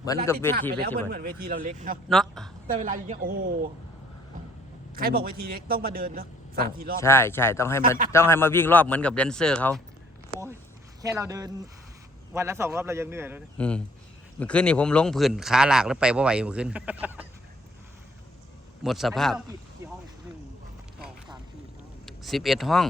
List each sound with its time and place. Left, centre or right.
0.1 s speech: centre
0.8 s a man's voice: right
2.0 s speech: centre
2.6 s a man's voice: right
4.9 s a man's voice: right
7.0 s speech: centre
11.0 s a man's voice: centre
18.8 s speech: centre
22.0 s speech: centre